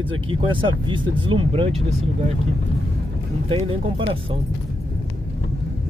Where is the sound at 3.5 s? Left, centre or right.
Right.